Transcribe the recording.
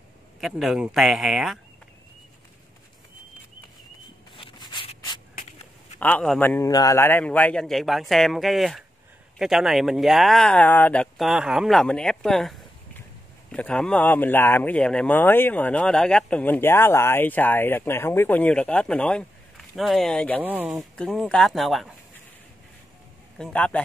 Cách đường tè hẻ. Đó, rồi mình lại đây mình quay cho anh chị bạn xem cái chỗ này mình giá đợt hổm là mình ép đợt hổm mình làm cái dèo này mới mà nó đã rách rồi mình giá lại xài đợt này không biết bao nhiêu đợt ếch mà nói nó vẫn cứng cáp nè các bạn, cứng cáp đây.